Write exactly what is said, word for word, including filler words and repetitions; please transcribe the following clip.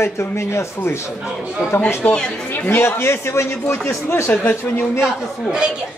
Умение слышать. Потому что нет, если вы не будете слышать, значит, вы не умеете слушать. Коллеги,